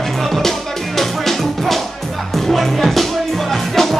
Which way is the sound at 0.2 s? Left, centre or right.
Centre.